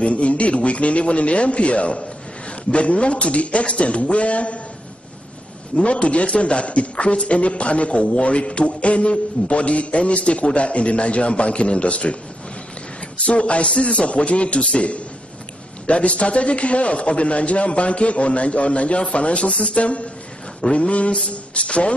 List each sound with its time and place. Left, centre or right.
0.0 s a man's voice: left
5.8 s a man's voice: left
13.2 s a man's voice: left
19.8 s a man's voice: left